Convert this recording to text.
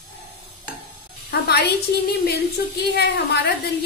हमारी चीनी मिल चुकी है, हमारा दलिया।